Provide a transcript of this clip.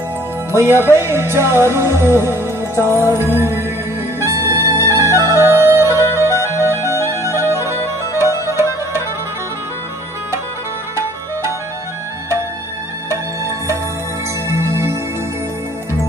मैया भाई चारूं 40।